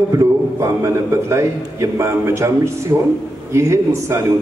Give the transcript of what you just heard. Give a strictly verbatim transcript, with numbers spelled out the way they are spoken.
ብሎ ባመነበት ላይ የማያመቻምች ሲሆን ይህን ውሳኔውን።